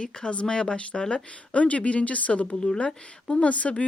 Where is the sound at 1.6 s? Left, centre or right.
Left.